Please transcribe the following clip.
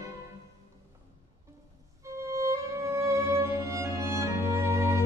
(no speech)